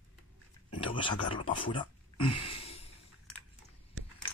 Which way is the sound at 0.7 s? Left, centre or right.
Centre.